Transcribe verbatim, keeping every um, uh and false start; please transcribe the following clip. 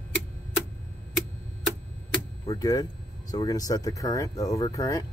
We're good. So we're gonna set the current, the overcurrent.